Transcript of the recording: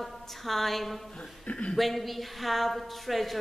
Time, when we have treasure.